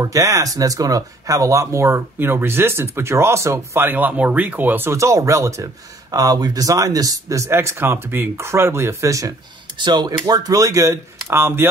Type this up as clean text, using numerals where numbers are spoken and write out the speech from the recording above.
Gas, and that's going to have a lot more, you know, resistance, but you're also fighting a lot more recoil. So it's all relative. We've designed this XComp to be incredibly efficient. So it worked really good. The